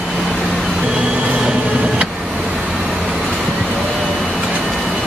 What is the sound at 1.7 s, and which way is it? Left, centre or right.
Vehicle, centre.